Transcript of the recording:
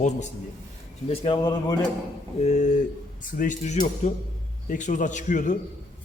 Bozmasın diye. Şimdi eski arabalarda böyle ısı değiştirici yoktu. Egzozdan çıkıyordu.